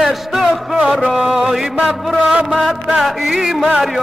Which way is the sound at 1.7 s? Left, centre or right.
Centre.